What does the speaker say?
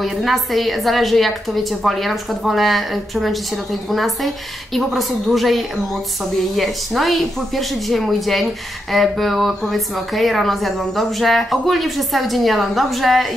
11, zależy, jak to, wiecie, woli. Ja na przykład wolę przemęczyć się do tej 12 i po prostu dłużej móc sobie jeść. No i pierwszy dzisiaj mój dzień był, powiedzmy, ok, rano zjadłam dobrze. Ogólnie przez cały dzień jadłam dobrze.